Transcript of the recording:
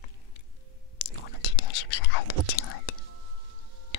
我们今天是不是挨得近了点？